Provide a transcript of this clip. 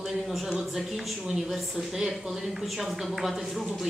Коли він уже от закінчив університет, коли він почав здобувати другу.